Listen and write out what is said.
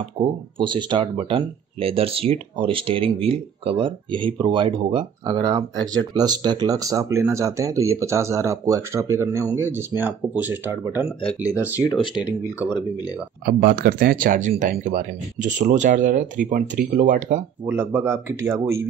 आपको push start button, leather seat और steering wheel cover यही प्रोवाइड होगा। अगर आप XZ plus take lux आप लेना चाहते हैं तो ये 50,000 आपको एक्स्ट्रा पे करने होंगे, जिसमें आपको push start button, leather seat और steering wheel cover भी मिलेगा। अब बात करते हैं चार्जिंग टाइम के बारे में। जो स्लो चार्जर है 3.3 किलोवाट का, वो लगभग आपकी टियागो EV।